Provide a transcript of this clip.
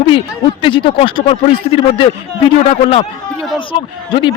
খুবই উত্তেজিত কষ্টকর পরিস্থিতির মধ্যে ভিডিওটা করলাম। প্রিয় দর্শক, যদি